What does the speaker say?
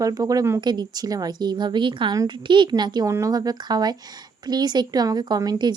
অল্প করে মুখে দিচ্ছিলাম আর কি। এইভাবে কি খাওয়ানোটা ঠিক নাকি অন্যভাবে খাওয়ায়, প্লিজ একটু আমাকে কমেন্টে।